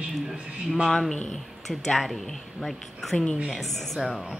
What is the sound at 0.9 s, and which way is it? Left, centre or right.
A woman's voice, centre.